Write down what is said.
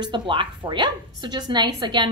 Here's the black for you. So just nice, again,